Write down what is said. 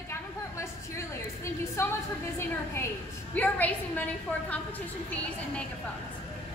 Davenport West Cheerleaders, thank you so much for visiting our page. We are raising money for competition fees and megaphones.